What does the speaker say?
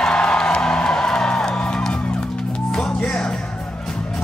Fuck yeah.